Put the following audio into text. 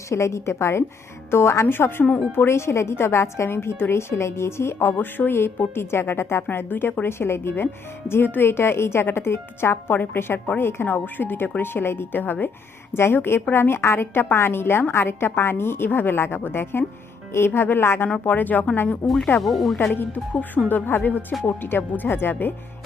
সেলাই দিতে পারেন। তো আমি সবসময় উপরেই সেলাই দিই, তবে আজকে আমি ভিতরেই সেলাই দিয়েছি। অবশ্যই এই পট্টির জায়গাটাতে আপনারা দুইটা করে সেলাই দিবেন, যেহেতু এটা এই জায়গাটাতে একটু চাপ পড়ে, প্রেশার পড়ে, এখানে অবশ্যই দুইটা করে সেলাই দিতে হবে। যাই হোক, এরপর আমি আরেকটা পা নিলাম, আরেকটা পা নিয়ে এভাবে লাগাবো। দেখেন এইভাবে লাগানোর পরে যখন আমি উল্টাবো, উল্টালে কিন্তু খুব সুন্দরভাবে হচ্ছে পট্টিটা বোঝা যাবে।